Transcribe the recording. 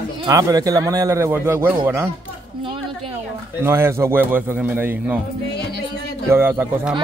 Ah, pero es que la mona ya le revolvió el huevo, ¿verdad? No, no tiene huevo. No es esos huevos eso que mira ahí, no. Yo veo otra cosa.